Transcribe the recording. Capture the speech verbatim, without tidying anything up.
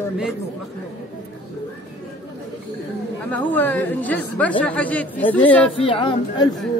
مات مخنوق. اما هو إنجاز برشا حاجات في سوسة. هذا في عام ألف.